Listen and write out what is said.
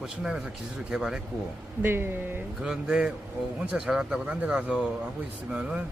충남에서 기술을 개발했고 네. 그런데 혼자 잘났다고 딴 데 가서 하고 있으면은.